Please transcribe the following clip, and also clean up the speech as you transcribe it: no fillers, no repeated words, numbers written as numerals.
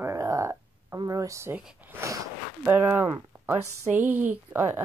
About that. I'm really sick. But I